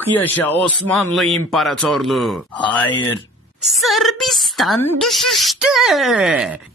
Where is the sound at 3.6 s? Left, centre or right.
Centre.